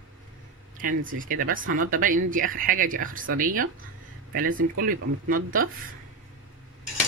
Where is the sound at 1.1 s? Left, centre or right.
Right.